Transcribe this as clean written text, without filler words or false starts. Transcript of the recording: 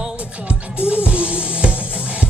All the talk. Ooh.